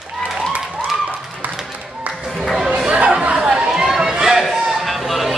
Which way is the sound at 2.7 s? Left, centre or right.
Right.